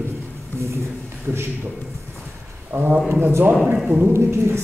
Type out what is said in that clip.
Nekih kršitev. Nadzor pri ponudnikih.